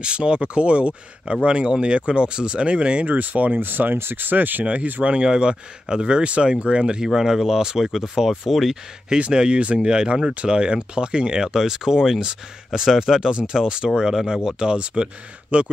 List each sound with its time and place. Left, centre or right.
0.0 s speech: right
3.1 s speech: right
3.6 s speech: right
4.6 s speech: right
5.0 s speech: right
7.1 s speech: centre
9.3 s speech: right